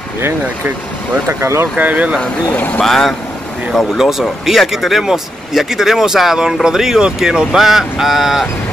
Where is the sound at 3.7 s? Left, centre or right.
Centre.